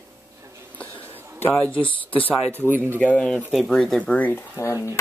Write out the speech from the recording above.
I just decided to leave them together, and if they breed, they breed. And